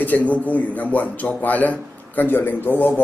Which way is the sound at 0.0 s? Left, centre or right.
Left.